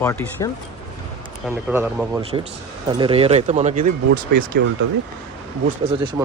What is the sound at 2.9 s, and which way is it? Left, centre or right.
Speech, centre.